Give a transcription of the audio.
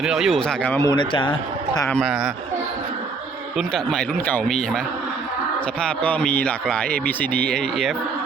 นี่เราอยู่สหการประมูลนะจ๊ะพามา รุ่นใหม่รุ่นเก่ามีเห็นไหม สภาพก็มีหลากหลาย A B C D A E F.